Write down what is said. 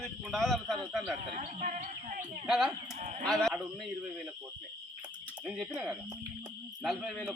తిట్టుకుంటా తను ఆడతారు కదా. ఆడ ఉన్న 20,000 కోట్లే నేను చెప్పినా కదా, 40,000.